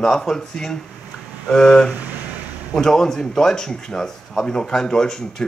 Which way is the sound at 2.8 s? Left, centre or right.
Centre.